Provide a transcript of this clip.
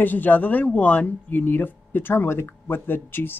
Other than 1, you need to determine what the GCF.